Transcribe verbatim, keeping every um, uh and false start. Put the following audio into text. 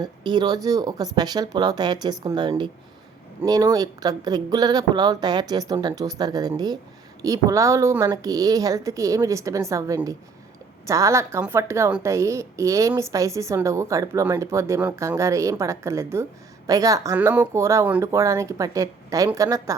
ఈరోజు ఒక స్పెషల్ పులావ్ తయారు చేసుకుందామండి. నేను రెగ్యులర్గా పులావులు తయారు చేస్తుంటాను, చూస్తారు కదండి. ఈ పులావులు మనకి ఏ హెల్త్కి ఏమి డిస్టర్బెన్స్ అవ్వండి, చాలా కంఫర్ట్గా ఉంటాయి, ఏమి స్పైసీస్ ఉండవు, కడుపులో మండిపోద్దేమో కంగారు ఏం పడక్కర్లేదు. పైగా అన్నము కూర వండుకోవడానికి పట్టే టైం కన్నా.